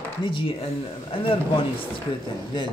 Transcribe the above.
نجي ال inner bony skeleton.